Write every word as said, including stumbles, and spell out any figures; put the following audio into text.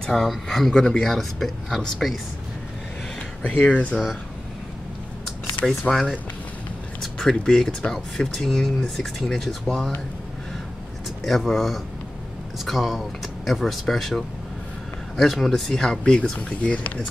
Time I'm gonna be out of spa- out of space. Right here is a Space Violet. It's pretty big. It's about fifteen to sixteen inches wide. It's ever, it's called Ever Special. I just wanted to see how big this one could get. It's